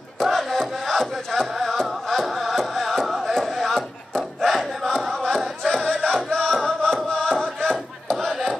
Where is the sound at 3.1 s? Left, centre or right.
Centre.